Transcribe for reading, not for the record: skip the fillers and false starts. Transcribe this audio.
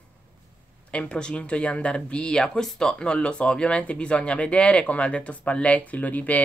È in procinto di andare via, questo non lo so, ovviamente bisogna vedere, come ha detto Spalletti, lo ripeto.